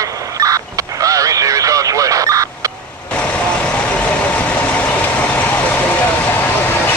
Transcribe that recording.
All right, receive, it's on its way.